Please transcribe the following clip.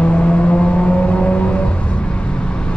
(no speech)